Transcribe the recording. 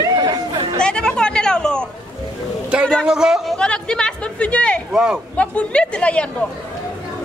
Tey dama koo nelawloo. Tey da nga ko. Kon nag dimanche ba mu fi ñëwee. Waaw. Bopp bu métti la yendoo.